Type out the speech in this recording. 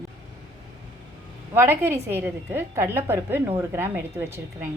வடகறி செய்கிறதுக்கு கடலைப்பருப்பு 100 கிராம் எடுத்து வச்சுருக்கிறேங்க.